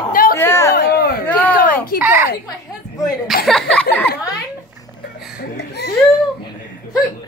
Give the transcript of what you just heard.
No, keep going. Keep going. Keep going. I think my head's bleeding. 1, 2, 3.